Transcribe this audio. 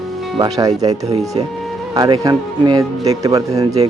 বাসায় যাইতে হয়েছে। আর এখানে দেখতে পারতেছেন যে।